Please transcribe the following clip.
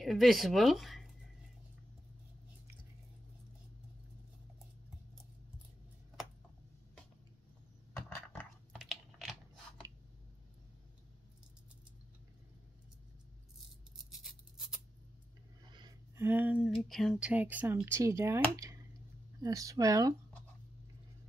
Visible. And we can take some tea dye as well.